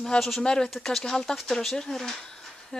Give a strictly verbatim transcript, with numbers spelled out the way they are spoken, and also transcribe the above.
Það er svo sem erfitt að kannski halda aftur af sér þegar.